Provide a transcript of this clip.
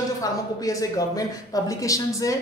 जो फार्माकोपियाज है, government publications है।